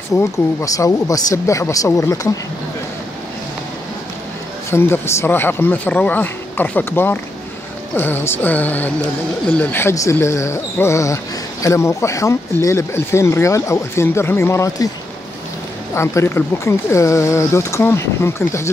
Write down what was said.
فوق وبسبح وبصور لكم. فندق الصراحة قمة في الروعة، غرفة كبار. الحجز على موقعهم الليلة ب 2000 ريال أو 2000 درهم إماراتي عن طريق ال Booking.com ممكن تحجز.